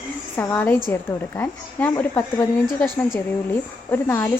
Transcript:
സവാളയും ചേർത്ത് കൊടുക്കാൻ. ഞാൻ ഒരു 10-15 കഷ്ണം ചെറിയുള്ളിയും ഒരു 4